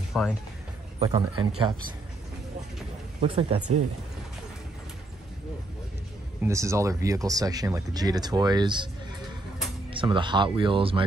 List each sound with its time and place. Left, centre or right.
0.1 s speech: centre
0.9 s speech: centre
3.2 s speech: right
6.4 s speech: centre
9.8 s speech: centre